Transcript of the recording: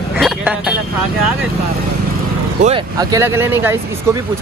अकेला अकेला खा के आ गए स्टारबक्स। ओए अकेला अकेले नहीं गाइस, इसको भी पूछा।